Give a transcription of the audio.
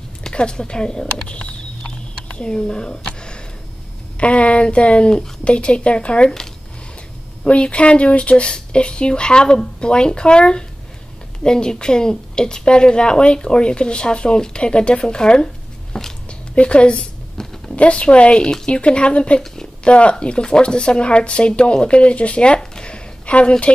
Cut the card, let me just zoom out. And then they take their card. What you can do is just, if you have a blank card, then you can, it's better that way, or you can just have someone pick a different card. Because this way, you can have them pick the, you can force the 7 of hearts, say don't look at it just yet. Have them take